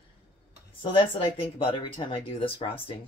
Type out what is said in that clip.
So that's what I think about every time I do this frosting.